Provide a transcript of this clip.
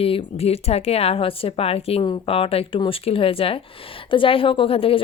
ভিড় থাকে আর হচ্ছে পার্কিং পাওয়াটা একটু মুশকিল হয়ে যায়। তো যাই হোক, ওখান থেকে।